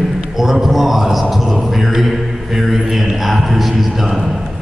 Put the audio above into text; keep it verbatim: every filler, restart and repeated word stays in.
Or applause until the very, very end after she's done.